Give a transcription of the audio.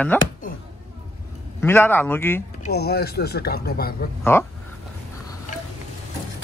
होइन, मिलाएर हाल्नु कि? यस्तो यस्तो टाप्नु पारेर। हो।